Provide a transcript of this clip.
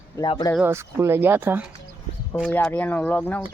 એટલે આપણે તો સ્કૂલે ગયા હતા, તો યાર એનો વ્લોગ ના.